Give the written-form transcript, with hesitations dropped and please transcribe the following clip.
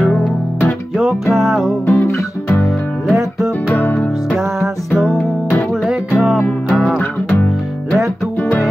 Through your clouds, let the blue sky slowly come out. Let the